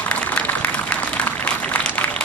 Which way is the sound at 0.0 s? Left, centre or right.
Centre.